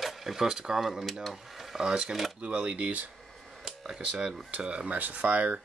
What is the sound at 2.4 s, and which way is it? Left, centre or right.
Speech, right.